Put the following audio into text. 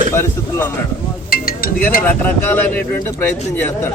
పరిస్థితుల్లో ఉన్నాడు. అందుకని రకరకాలైనటువంటి ప్రయత్నం చేస్తాడు.